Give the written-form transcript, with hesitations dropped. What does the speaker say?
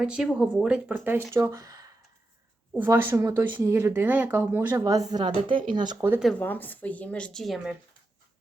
Мечів говорить про те, що у вашому оточенні є людина, яка може вас зрадити і нашкодити вам своїми ж діями.